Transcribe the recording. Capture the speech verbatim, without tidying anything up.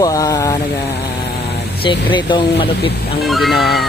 Ah, nag uh, sekretong malupit ang ginawa.